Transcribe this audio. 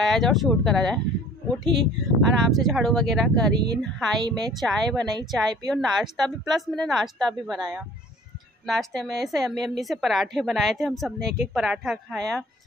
जाए और शूट करा जाए। उठी, आराम से झाड़ू वगैरह करी, नहाई मैं, चाय बनाई, चाय पी और नाश्ता भी, प्लस मैंने नाश्ता भी बनाया। नाश्ते में से अम्मी अम्मी से पराठे बनाए थे, हम सब ने एक एक पराठा खाया।